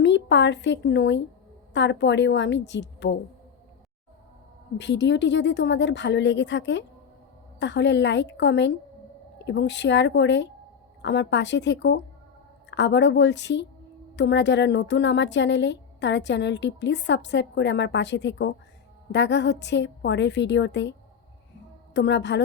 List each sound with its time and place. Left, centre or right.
0.0 s a woman's voice: left
4.8 s a woman's voice: left
21.9 s a woman's voice: left